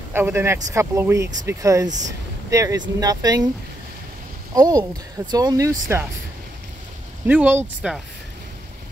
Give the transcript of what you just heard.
Over the next couple of weeks because there is nothing old. It's all new stuff. New old stuff.